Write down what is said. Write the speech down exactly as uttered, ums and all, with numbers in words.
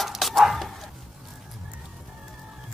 (no speech)